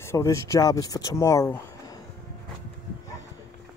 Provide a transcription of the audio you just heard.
So this job is for tomorrow.